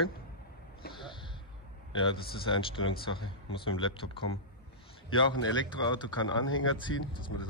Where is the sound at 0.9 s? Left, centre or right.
Centre.